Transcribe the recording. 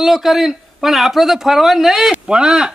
કરીને, પણ આપણે તો ફરવા નહીં. પણ.